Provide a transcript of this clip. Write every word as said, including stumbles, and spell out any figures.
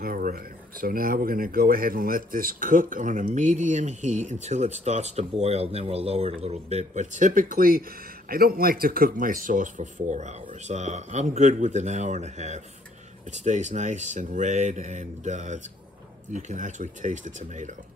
All right, so now we're gonna go ahead and let this cook on a medium heat until it starts to boil, and then we'll lower it a little bit. But typically, I don't like to cook my sauce for four hours. Uh, I'm good with an hour and a half. It stays nice and red, and uh, you can actually taste the tomato.